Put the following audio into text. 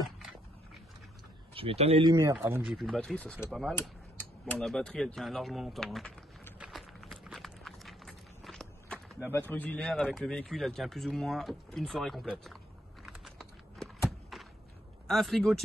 Je vais éteindre les lumières avant que j'ai plus de batterie, ça serait pas mal. Bon, la batterie, elle tient largement longtemps, hein. La batterie auxiliaire avec le véhicule, elle tient plus ou moins une soirée complète. Un frigo de